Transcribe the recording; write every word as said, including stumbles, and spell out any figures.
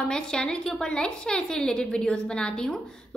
और मैं इस चैनल के ऊपर लाइफस्टाइल से रिलेटेड वीडियोस बनाती हूँ। तो।